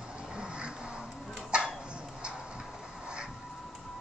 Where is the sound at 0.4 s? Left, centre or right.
Centre.